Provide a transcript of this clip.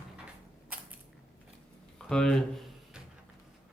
헐.